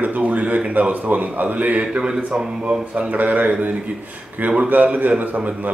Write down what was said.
എടുത്ത് ഉള്ളിൽ വെക്കേണ്ട അവസ്ഥ വന്നു. അതിലെ ഏറ്റവും വലിയ സംഭവം സങ്കടകരമായത് എനിക്ക് കേബിൾ കാറിൽ കയറുന്ന സമയത്ത്.